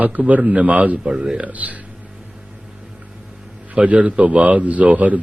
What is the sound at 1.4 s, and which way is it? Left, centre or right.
Speech, right.